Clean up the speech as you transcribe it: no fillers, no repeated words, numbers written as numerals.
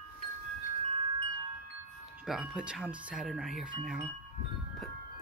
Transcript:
But I put Chimes of Saturn right here for now. Put